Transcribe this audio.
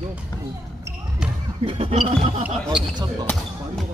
아, 미쳤다.